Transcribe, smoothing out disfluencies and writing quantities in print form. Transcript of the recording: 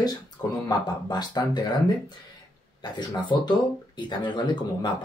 Con un mapa bastante grande, le haces una foto y también os vale como mapa.